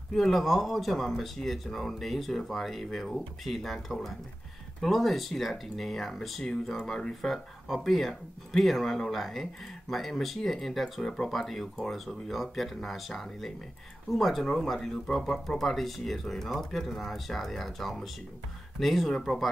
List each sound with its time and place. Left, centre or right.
0.1 s speech: centre